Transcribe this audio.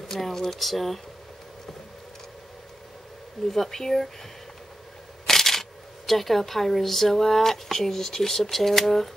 Now let's move up here. Deca Pyrozoa changes to Subterra.